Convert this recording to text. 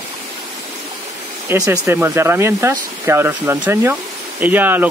Es este multiherramientas, que ahora os lo enseño. Ella lo